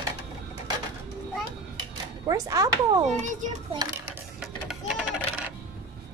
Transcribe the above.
Where's Apple? Where is your plate?